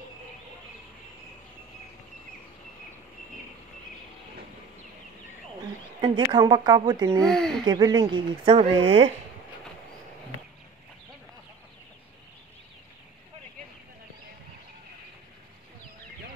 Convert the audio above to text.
འདི་ཁང་པ་དཀར་པོ་དེ་ནི་དགེ་འཕེལ་གླིང་གི་ཡིག་ཚང་རེད།